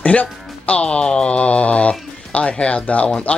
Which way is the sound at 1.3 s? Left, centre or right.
Left.